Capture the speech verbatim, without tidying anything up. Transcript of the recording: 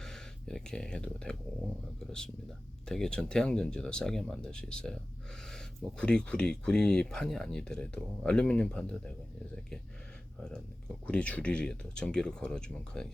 이렇게 해도 되고 그렇습니다. 대개천 태양전지도 싸게 만들 수 있어요. 뭐 구리 구리 구리 판이 아니더라도 알루미늄 판도 되고, 그래서 이렇게 이런 구리 줄이라도 전기를 걸어주면.